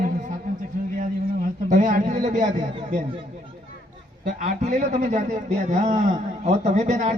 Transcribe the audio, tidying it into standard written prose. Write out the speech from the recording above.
તમે આરતી લઈ લો બે હાથે બેન, તો આરતી લઈ લો તમે જાતે બે હાથે. હા, હવે તમે બેન.